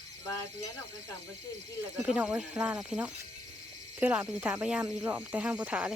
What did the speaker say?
บายไปแล้วเนาะ กลางค่ำกลางคืนกินแล้วก็ พี่น้องเอ้ย ลาละพี่น้อง คือหลาไปสิถาพยายามอีกรอบ แต่ห้างบ่ถา